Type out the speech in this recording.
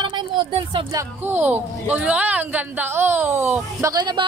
May model sa vlog ko. Oh, yun, ang ganda, oh. Bagay na ba?